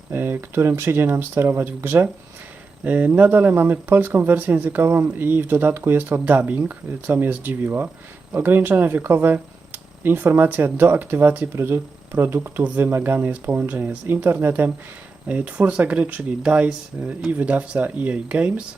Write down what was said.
którym przyjdzie nam sterować w grze. Na dole mamy polską wersję językową i w dodatku jest to dubbing, co mnie zdziwiło. Ograniczenia wiekowe, informacja: do aktywacji produktu wymagane jest połączenie z internetem. Twórca gry, czyli DICE, i wydawca EA Games.